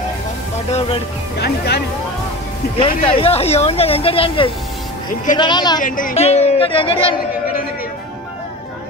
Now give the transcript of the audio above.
కానీ కానీ. అయ్యో, ఏముంది? వెంకట. వెంకట. వెంకట.